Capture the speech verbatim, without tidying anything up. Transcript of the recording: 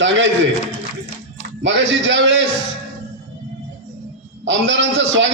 सांगायचे. मगाशी ज्या वेळेस आमदारांचं स्वागत.